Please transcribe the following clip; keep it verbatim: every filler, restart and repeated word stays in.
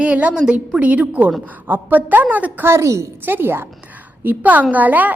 எல்லாம் அந்த இப்படி இருக்கணும், அப்போத்தான் அது கறி, சரியா? இப்போ அங்கால.